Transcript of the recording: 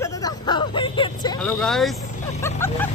Hello guys.